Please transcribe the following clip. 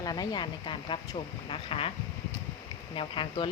ารณญาณในการรับชมนะคะ แนวทางตัว